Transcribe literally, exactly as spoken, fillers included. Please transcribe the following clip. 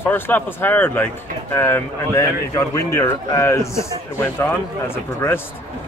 First lap was hard, like, um, and then it got windier as it went on, as it progressed.